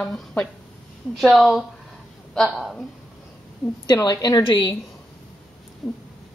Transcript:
like gel, you know, like energy.